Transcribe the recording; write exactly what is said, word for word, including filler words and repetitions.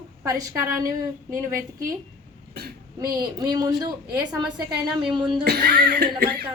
పరిష్కారాన్ని నేను వెతికి మీ మీ ముందు ఏ సమస్యకైనా మీ ముందు నేను నిలబడతాను.